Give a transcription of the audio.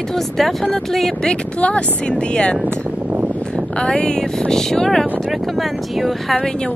It was definitely a big plus in the end. For sure I would recommend you having a